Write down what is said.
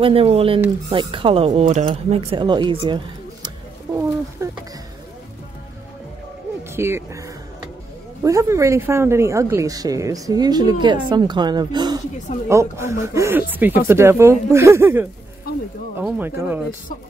When they're all in like colour order, it makes it a lot easier. Oh, look. They're cute. We haven't really found any ugly shoes. You usually get some kind of... You usually get something. Oh, oh my god. Speak of the devil. Oh my god. Oh my god. Like sock.